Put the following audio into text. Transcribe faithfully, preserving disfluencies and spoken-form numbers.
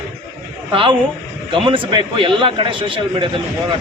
ತಾವು ಗಮನಿಸಬೇಕು. ಎಲ್ಲ ಕಡೆ ಸೋಷಿಯಲ್ ಮೀಡಿಯಾದಲ್ಲಿ ಹೋರಾಟ.